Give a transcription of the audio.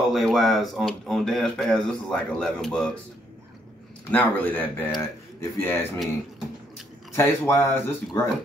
Chipotle wise on DashPass, this is like 11 bucks. Not really that bad, if you ask me. Taste wise, this is great.